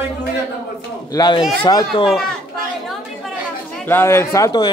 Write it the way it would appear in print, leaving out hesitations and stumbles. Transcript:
La del salto. Para el hombre y para la mujer. La del salto de